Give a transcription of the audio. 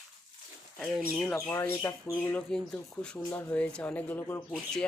আর এই নীল অপরাজিতা ফুলগুলো কিন্তু খুব সুন্দর হয়েছে, অনেকগুলো করে ফুটছে।